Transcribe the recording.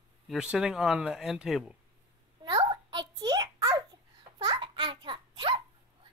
You're sitting on the end table. No, it's here.